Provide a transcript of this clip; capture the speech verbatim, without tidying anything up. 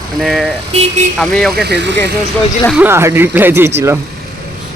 মানে আমি ওকে ফেসবুকে S M S করেছিলাম আর রিপ্লাই দিয়েছিলাম।